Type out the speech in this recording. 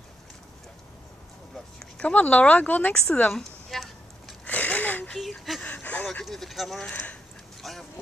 Come on, Laura, go next to them. Yeah. Monkey. Laura, give me the camera. I have.